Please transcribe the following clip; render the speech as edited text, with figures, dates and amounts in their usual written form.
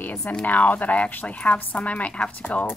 And now that I actually have some, I might have to go